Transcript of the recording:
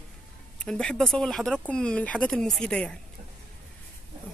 أنا بحب أصور لحضراتكم الحاجات المفيدة يعني.